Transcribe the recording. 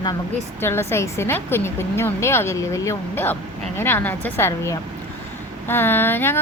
നമുക്ക് ഇഷ്ടമുള്ള സൈസിന് കുഞ്ഞു കുഞ്ഞു ഉണ്ടയോ വലിയ വലിയ ഉണ്ടയോ എങ്ങനെയാണെന്ന് വെച്ചാൽ സെർവ് ചെയ്യാം. ഞങ്ങൾ.